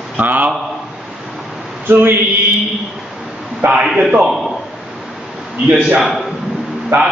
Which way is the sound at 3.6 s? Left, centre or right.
Right.